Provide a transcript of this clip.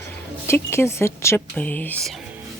Тільки зачепись.